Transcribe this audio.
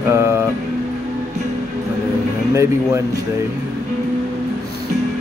Maybe Wednesday.